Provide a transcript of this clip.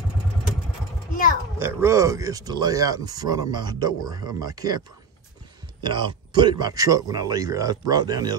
No. That rug is to lay out in front of my door of my camper. And I'll put it in my truck when I leave here. I brought it down the other